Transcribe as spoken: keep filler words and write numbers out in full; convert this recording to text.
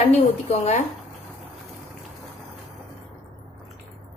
தண்ணி ஊற்றிக்கோங்க.